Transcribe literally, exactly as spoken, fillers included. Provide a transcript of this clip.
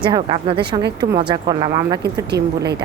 যাই হোক, আপনাদের সঙ্গে একটু মজা করলাম, আমরা কিন্তু টিম বলে এটা।